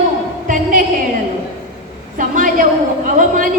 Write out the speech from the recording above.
ತಂದೆ ಹೇಳಲು ಸಮಾಜವು ಅವಮಾನಿ.